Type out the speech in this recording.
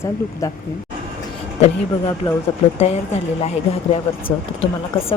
Look दाखवेन. तर हे बघा, ब्लाऊज आपलं तयार झालेलं आहे घागऱ्यावरचं. तर तुम्हाला कसं